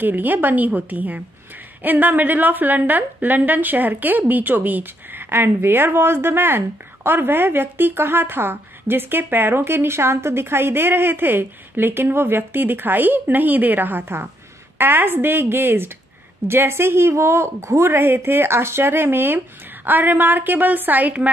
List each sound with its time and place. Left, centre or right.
0.0 s a woman's voice: right